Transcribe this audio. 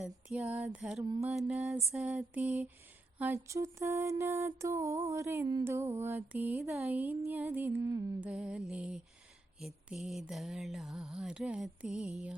ಸತ್ಯ ಧರ್ಮನ ಸತಿ ಅಚ್ಯುತನ ತೋರೆಂದು ಅತಿ ದೈನ್ಯದಿಂದಲೇ ಎತ್ತಿದಳಾರತಿಯ.